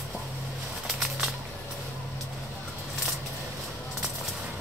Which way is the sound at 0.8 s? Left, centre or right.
Centre.